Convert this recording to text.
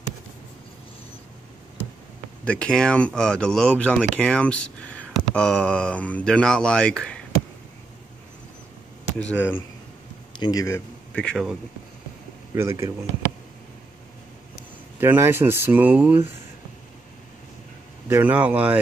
The cam, the lobes on the cams, they're not like, there's a, I can give you a picture of a really good one. They're nice and smooth. They're not like